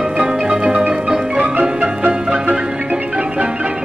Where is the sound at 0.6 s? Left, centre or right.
Right.